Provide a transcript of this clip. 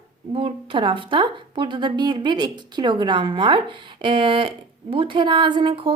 Bu tarafta. Burada da 1, 1, 2 kilogram var. Bu terazinin kol